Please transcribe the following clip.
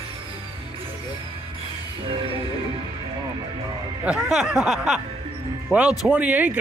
Oh my God. Well, 20 ain't